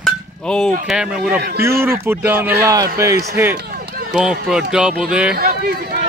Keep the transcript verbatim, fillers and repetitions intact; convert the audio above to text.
Oh, Cameron with a beautiful down the line base hit. Going for a double there.